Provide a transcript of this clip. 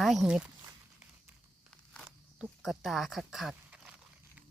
เห็ด ตุ๊กตาคักๆ